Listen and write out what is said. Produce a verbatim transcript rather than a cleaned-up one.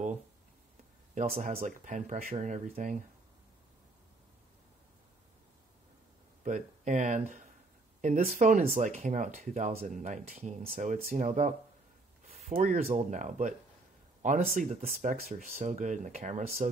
It also has like pen pressure and everything. But, and, and this phone is like came out in two thousand nineteen, so it's, you know, about four years old now, but honestly, that the specs are so good and the camera's so